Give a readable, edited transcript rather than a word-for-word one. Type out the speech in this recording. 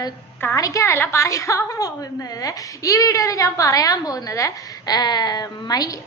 കാണിക്കാനല്ല പറയാൻ പോകുന്നത്. ഈ വീഡിയോയിൽ ഞാൻ പറയാൻ പോകുന്നത് മൈ